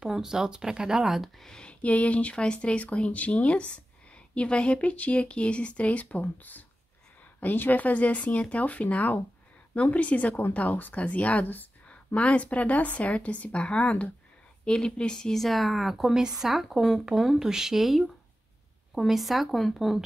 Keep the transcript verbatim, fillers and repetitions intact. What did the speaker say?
Pontos altos pra cada lado. E aí, a gente faz três correntinhas e vai repetir aqui esses três pontos. A gente vai fazer assim até o final, não precisa contar os caseados, mas pra dar certo esse barrado, ele precisa começar com o ponto cheio, começar com o ponto.